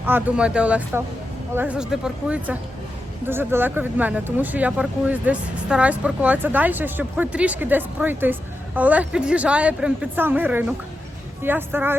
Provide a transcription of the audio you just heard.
А, думаю, де Олег став. Олег завжди паркується дуже далеко від мене, тому що я паркуюсь десь, стараюсь паркуватися далі, щоб хоч трішки десь пройтись. А Олег під'їжджає прямо під самий ринок. Я стараюсь.